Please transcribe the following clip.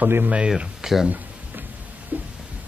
חולים מאיר. כן.